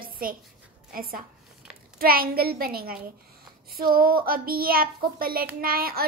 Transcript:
से ऐसा ट्रायंगल बनेगा ये। सो अभी ये आपको पलटना है और।